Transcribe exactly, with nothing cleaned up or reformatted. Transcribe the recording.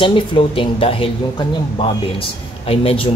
Semi-floating dahil yung kanyang bobbins ay medyo